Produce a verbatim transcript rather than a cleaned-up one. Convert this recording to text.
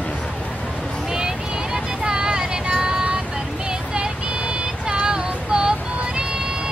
में धीरज धारना, परमेश्वर की इच्छाओं को पूरी।